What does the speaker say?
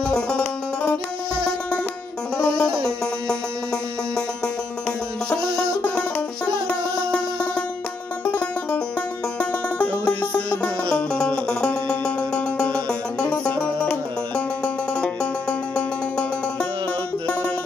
(no speech)